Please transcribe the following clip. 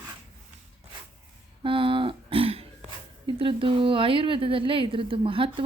ಇದ್ರದ್ದು ಆಯುರ್ವೇದದಲ್ಲೇ ಇದ್ರದ್ದು ಮಹತ್ವ.